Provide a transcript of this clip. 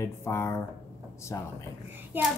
Fire salamander. Yeah.